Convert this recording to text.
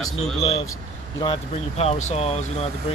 New gloves. You don't have to bring your power saws. You don't have to bring